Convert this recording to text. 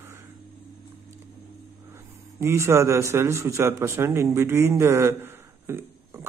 These are the cells which are present in between the.